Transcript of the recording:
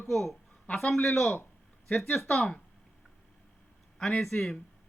అసెంబ్లీలో చర్చిస్తాం అనేసి.